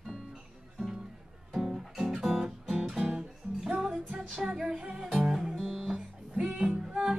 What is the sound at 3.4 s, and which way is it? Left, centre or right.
Music, right.